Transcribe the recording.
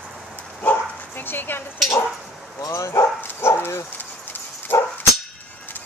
Make sure you count to three. 1, 2.